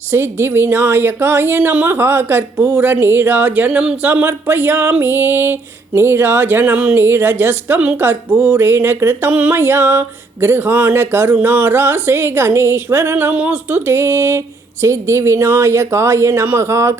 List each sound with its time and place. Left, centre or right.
0.1 s a woman's voice: right; by 4.1 s centre
4.1 s a woman's voice: right
9.3 s music: right
9.6 s a woman's voice: right